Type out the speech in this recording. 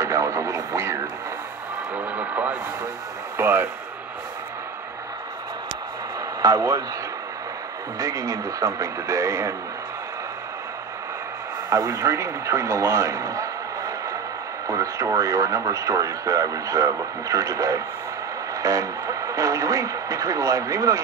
Right now is a little weird, but I was digging into something today, and I was reading between the lines with a story or a number of stories that I was looking through today. And you know, you read between the lines, and even though